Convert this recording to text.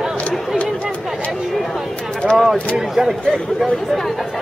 Oh, dude, you got a kick. You got a kick.